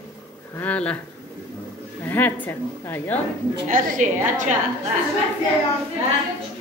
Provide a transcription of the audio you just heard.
Voilà. Hata, aya.